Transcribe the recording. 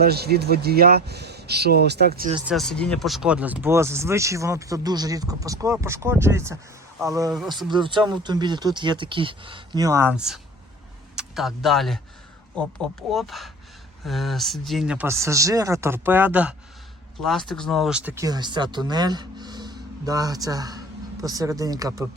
Залежить від водія, що ось так це сидіння пошкодилось. Бо зазвичай воно тут дуже рідко пошкоджується, але особливо в цьому автомобілі тут є такий нюанс. Так, далі. Оп-оп-оп. Сидіння пасажира, торпеда, пластик знову ж таки, ось ця тунель. Да, ця посередині КПП.